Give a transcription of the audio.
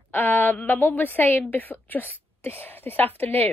My mum was saying before, just this afternoon.